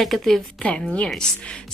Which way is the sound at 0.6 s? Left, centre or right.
Left.